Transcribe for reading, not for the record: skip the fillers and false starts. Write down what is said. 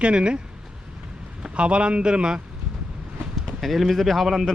Üçgenini havalandırma, yani elimizde bir havalandırma.